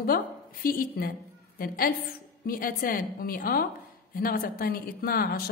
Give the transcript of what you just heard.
في 2، إذن 1200 و100 هنا غتعطيني 12.